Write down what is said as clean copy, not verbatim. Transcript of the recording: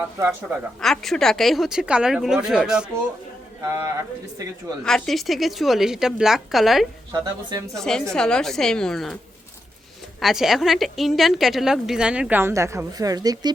মাত্র 800 টাকা। 800 টাকা। এই হচ্ছে কালারগুলো। বডি হবে আপু 38 থেকে 44। 38 থেকে 44। এটা ব্ল্যাক কালার। সাথে আপু same. Same salwar, same ওড়না। আচ্ছা, এখন একটা ইন্ডিয়ান ক্যাটালগ ডিজাইনের গাউন দেখাবো ভিউয়ার্স, দেখতেই।